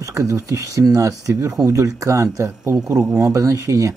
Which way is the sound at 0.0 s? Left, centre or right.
Right.